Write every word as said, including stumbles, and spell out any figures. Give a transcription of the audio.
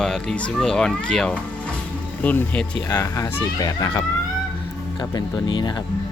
Receiver Onkyo รุ่น เอช ที อาร์ ห้าสี่แปด นะครับ ก็เป็นตัวนี้นะครับ